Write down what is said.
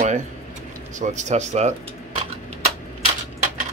Way. So let's test that.